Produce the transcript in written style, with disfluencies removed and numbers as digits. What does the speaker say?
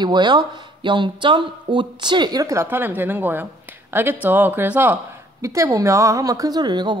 뭐예요? 0.57 이렇게 나타내면 되는 거예요. 알겠죠? 그래서 밑에 보면 한번 큰 소리로 읽어볼게요.